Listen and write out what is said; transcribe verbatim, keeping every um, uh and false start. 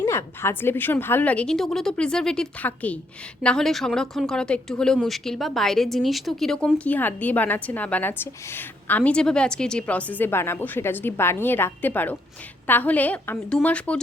না, ভাজলে ভীষণ ভালো লাগে, কিন্তু ওগুলো তো প্রিজারভেটিভ থাকেই, না হলে সংরক্ষণ করা তো একটু হলেও মুশকিল। বা বাইরের জিনিস তো কীরকম কী হাত দিয়ে বানাচ্ছে না বানাচ্ছে। আমি যেভাবে আজকে যে প্রসেসে বানাবো সেটা যদি বানিয়ে রাখতে পারো তাহলে আমি দু মাস পর্যন্ত।